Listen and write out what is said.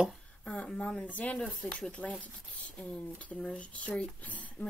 Mom and Xander flew to Atlanta to the